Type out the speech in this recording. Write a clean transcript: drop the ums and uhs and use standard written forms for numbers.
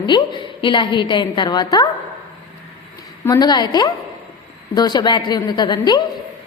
ఇలా హీట్ అయిన తర్వాత ముందుగా అయితే దోశ బ్యాటరీ ఉంది కదండి.